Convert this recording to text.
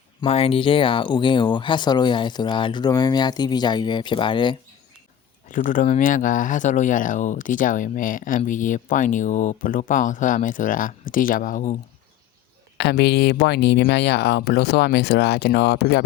My ID ထဲက Ugin ကို hack ဆော့လို့ရတယ်ဆိုတာလူတော်များများသိပြီးကြပြီပဲဖြစ်ပါတယ်လူတော်တော်များများက hack ဆော့လို့ရတာကိုသိကြပေမဲ့ MB တွေ point တွေကိုဘယ်လိုပေါက်အောင်ဆော့ရမလဲဆိုတာမသိကြပါဘူး။ MB တွေ point တွေများများရအောင်ဘယ်လိုဆော့ရမလဲဆိုတာကျွန်တော်ပြပြ။